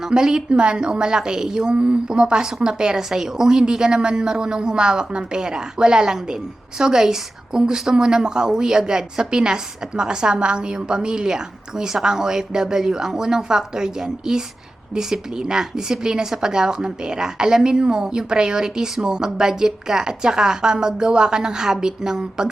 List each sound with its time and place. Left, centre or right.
0.0 s a woman's voice: centre